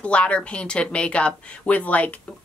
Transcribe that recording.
Splatter painted makeup with like